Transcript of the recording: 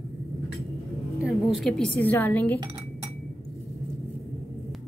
तरबूज के पीसेस डाल लेंगे।